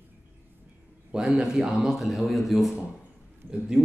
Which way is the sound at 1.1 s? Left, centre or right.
Centre.